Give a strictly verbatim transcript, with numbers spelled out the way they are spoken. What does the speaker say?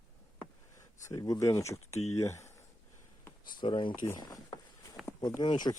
Цей будиночок такий є старенький будиночок.